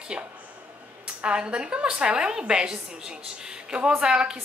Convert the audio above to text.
Aqui, ó. Ai, não dá nem pra mostrar. Ela é um begezinho, gente. Que eu vou usar ela aqui.